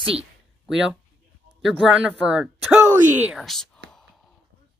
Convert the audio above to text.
C. Guido, you're grounded for 2 years.